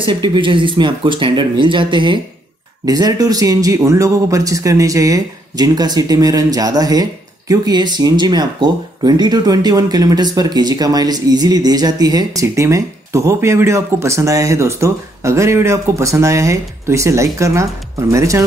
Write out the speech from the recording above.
Safety features इसमें आपको standard मिल जाते हैं। Dzire tour CNG उन लोगों को परचेस करनी चाहिए जिनका सिटी में रन ज़्यादा है, क्योंकि ये CNG में आपको 20 to 21 kilometre पर kg का माइलेज इजीली दे जाती है सिटी में। तो होप यह वीडियो आपको पसंद आया है दोस्तों। अगर ये वीडियो आपको पसंद आया है तो इसे लाइक करना और मेरे चैनल।